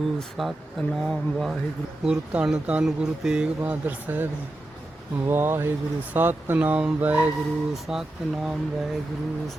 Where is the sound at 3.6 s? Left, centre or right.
Right.